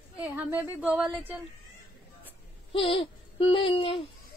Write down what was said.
ए, हमें भी गोवा ले चल।